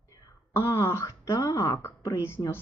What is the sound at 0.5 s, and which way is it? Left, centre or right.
Speech, left.